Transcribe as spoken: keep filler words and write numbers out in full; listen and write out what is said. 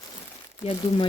Я думаю,